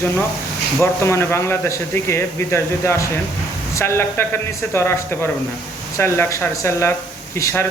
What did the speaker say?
জন্য বর্তমানে বাংলাদেশের দিকে বিদেশ যদি আসেন 4 লাখ টাকার নিচে তো আর আসতে পারবেন না। 4 লাখ, 4.5 লাখ কি সাড়ে।